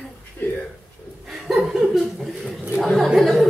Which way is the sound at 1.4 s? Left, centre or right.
Centre.